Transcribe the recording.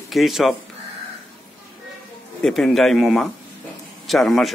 Case of ependymoma, 4 mass.